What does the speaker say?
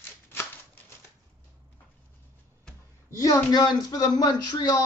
Young Guns for the Montreal